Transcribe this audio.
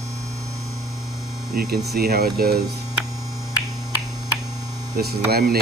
You can see how it does. This is laminated.